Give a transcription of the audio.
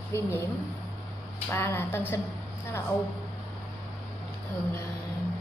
Viêm nhiễm. Ba là tân sinh, đó là u. Thường là.